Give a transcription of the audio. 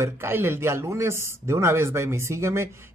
Cáele el día lunes, de una vez veme y sígueme.